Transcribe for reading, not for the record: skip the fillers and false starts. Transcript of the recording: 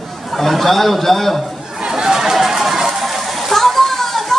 加油加油！好的。